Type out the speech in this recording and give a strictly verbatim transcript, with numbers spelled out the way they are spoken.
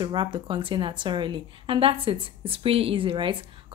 To wrap the container thoroughly, and that's it. It's pretty easy, right?